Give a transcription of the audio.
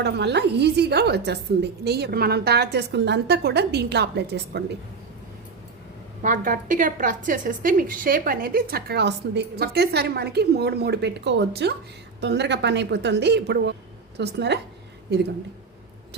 వల్ల ఈజీగా వచ్చేస్తుంది నెయ్యి. ఇప్పుడు మనం తయారు చేసుకుందంతా కూడా దీంట్లో అప్లై చేసుకోండి. బాగా గట్టిగా ప్రెస్ చేసేస్తే మీకు షేప్ అనేది చక్కగా వస్తుంది. ఒకేసారి మనకి మూడు మూడు పెట్టుకోవచ్చు, తొందరగా పని అయిపోతుంది. ఇప్పుడు చూస్తున్నారా, ఇదిగోండి.